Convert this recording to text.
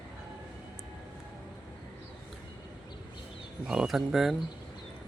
ভালো থাকবেন।